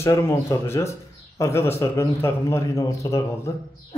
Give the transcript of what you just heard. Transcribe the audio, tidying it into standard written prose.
Dışarı montalayacağız. Arkadaşlar benim takımlar yine ortada kaldı.